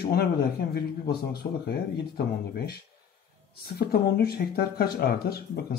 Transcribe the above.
10'a bölerken virgül bir basamak sola kayar. 7 tam onda 5. 0 tam onda 3 hektar kaç ardır? Bakın.